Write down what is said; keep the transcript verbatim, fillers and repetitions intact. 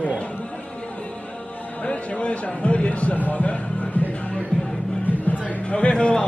哎，请问想喝点什么呢？我可以喝吗？